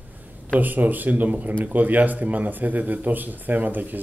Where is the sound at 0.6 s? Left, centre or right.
Right.